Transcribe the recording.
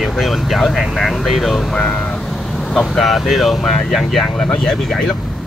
Nhiều khi mình chở hàng nặng đi đường mà cồng kềnh, đi đường mà dằn dằn là nó dễ bị gãy lắm.